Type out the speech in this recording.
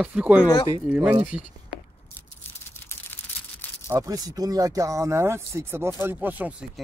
Fluco inventé. Il est magnifique. Après, si Tony Acar en a un, c'est que ça doit faire du poisson. C'est